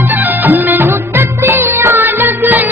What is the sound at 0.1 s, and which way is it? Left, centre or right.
Music of bollywood, right.